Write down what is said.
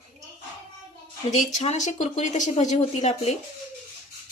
म्हणजे छान असे कुरकुरीत असे भजे होतील आपले.